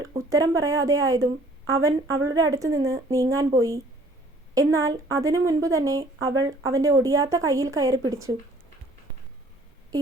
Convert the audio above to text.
ഉത്തരം പറയാതെയായതും അവൻ അവളുടെ അടുത്തുനിന്ന് നീങ്ങാൻ പോയി. എന്നാൽ അതിനു മുൻപ് തന്നെ അവൾ അവന്റെ ഒടിയാത്ത കയ്യിൽ കയറി പിടിച്ചു.